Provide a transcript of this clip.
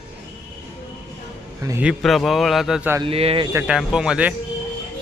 आणि ही प्रभावळ आता चालली आहे त्या टेम्पोमध्ये.